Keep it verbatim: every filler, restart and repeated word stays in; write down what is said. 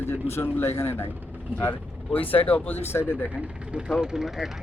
যে দূষণগুলো এখানে নাই। আর ওই সাইডে, অপোজিট সাইডে দেখেন, কোথাও কোনো এক।